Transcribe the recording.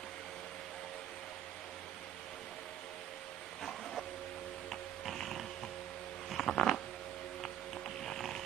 (no speech)